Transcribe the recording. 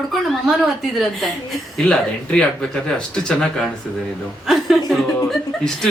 ನೋಡ್ಕೊಂಡು ನಮ್ಮ ಅಮ್ಮನೂ ಹತ್ತಿದ್ರಂತೆ. ಇಲ್ಲ, ಅದು ಎಂಟ್ರಿ ಆಗ್ಬೇಕಾದ್ರೆ ಅಷ್ಟು ಚೆನ್ನಾಗಿ ಕಾಣಿಸ್ತಿದೆ ನೀನು. ಸೊ ಇಷ್ಟು.